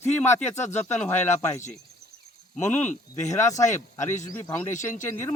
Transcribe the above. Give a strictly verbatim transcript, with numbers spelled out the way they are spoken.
पृथ्वी मातेचं जतन व्हायला पाहिजे. म्हणून बेहरा साहेब R S B फाउंडेशनचे निर्माते.